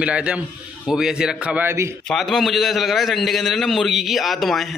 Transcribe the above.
मिलाए थे हम, वो भी ऐसे रखा हुआ है अभी। फातिमा मुझे तो ऐसा लग रहा है अंडे के अंदर ना मुर्गी की आत्मा है।